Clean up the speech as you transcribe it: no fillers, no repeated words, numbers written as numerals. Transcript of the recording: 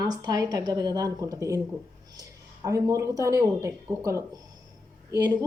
స్థాయి తగ్గదు కదా అనుకుంటుంది ఏనుగు. అవి మొరుగుతూనే ఉంటాయి కుక్కలు. ఏనుగు.